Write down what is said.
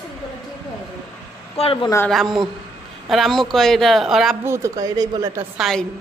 করবো না। আর আম্মু কয় এটা, আর আব্বু তো কয় এটাই বলে একটা সাইন।